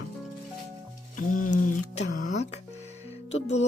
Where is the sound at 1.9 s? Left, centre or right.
Left.